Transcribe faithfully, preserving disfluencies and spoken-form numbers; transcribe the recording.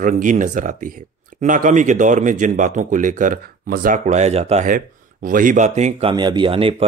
रंगीन नजर आती है। नाकामी के दौर में जिन बातों को लेकर मजाक उड़ाया जाता है, वही बातें कामयाबी आने पर।